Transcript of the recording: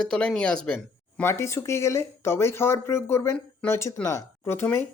তলায় নিয়ে আসবেন। মাটি শুকিয়ে গেলে তবেই খাবার প্রয়োগ করবেন, নচেত না। প্রথমেই।